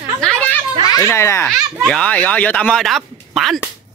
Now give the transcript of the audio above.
Đứng đây nè. Rồi, rồi vô tầm ơi, đập. Mạnh.